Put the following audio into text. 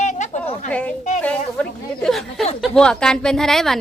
งแล้วเพิ่นเอาให้ แพงแพงก็บ่ได้กินเทื่อ บวกกันเป็นเท่าไดบัด